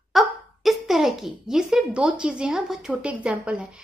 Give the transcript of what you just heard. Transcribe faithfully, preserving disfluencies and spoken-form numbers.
अब इस तरह की ये सिर्फ दो चीजें हैं, बहुत छोटे एग्जाम्पल हैं।